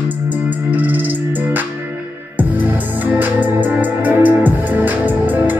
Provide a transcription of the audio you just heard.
(no speech)